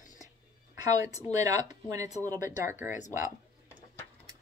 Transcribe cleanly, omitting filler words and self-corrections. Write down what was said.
How it's lit up when it's a little bit darker as well.